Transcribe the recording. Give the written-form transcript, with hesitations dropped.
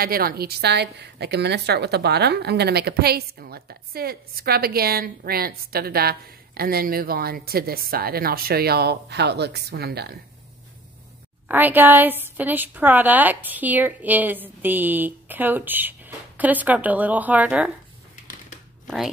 I did on each side. Like I'm going to start with the bottom. I'm going to make a paste, going to let that sit, scrub again, rinse, da da da, and then move on to this side. And I'll show y'all how it looks when I'm done. All right, guys, finished product. Here is the Coach. Could have scrubbed a little harder right